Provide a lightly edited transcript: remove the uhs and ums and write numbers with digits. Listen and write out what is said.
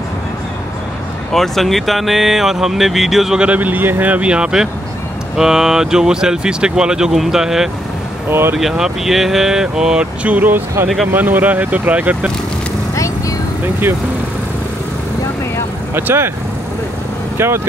और संगीता ने और हमने वीडियोस वगैरह भी लिए हैं अभी यहाँ पे, जो वो सेल्फी स्टिक वाला जो घूमता है। और यहाँ पे ये है, और चूरोस खाने का मन हो रहा है तो ट्राई करते हैं। Thank you. Thank you. अच्छा है, क्या बात।